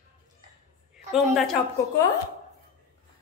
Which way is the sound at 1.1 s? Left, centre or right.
Centre.